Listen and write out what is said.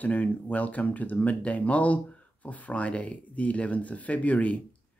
Afternoon. Welcome to the Midday Mole for Friday, the 11th of February.